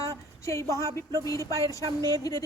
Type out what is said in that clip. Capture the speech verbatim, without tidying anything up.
সেই মহাবিপ্লবীর পায়ের সামনে ধীরে।